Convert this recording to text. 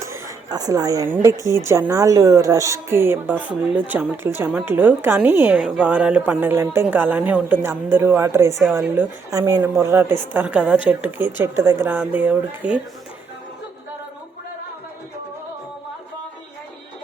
అసలు ఆ ఎండకి జనాలు రష్కి అబ్బా ఫుల్ చెమటలు చెమటలు. కానీ వారాలు పండగలు అంటే ఇంకా అలానే ఉంటుంది. అందరూ వాటర్ వేసేవాళ్ళు, I mean ముర్రాటిస్తారు కదా చెట్టుకి, చెట్టు దగ్గర దేవుడికి.